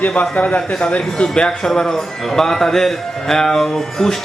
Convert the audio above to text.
যে বাচ্চারা যাচ্ছে তাদের কিছু ব্যাগ সরবরাহ বা তাদের পুষ্টি।